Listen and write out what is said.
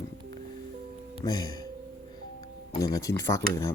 แม่ อย่างกับชิ้นฟักเลยนะครับ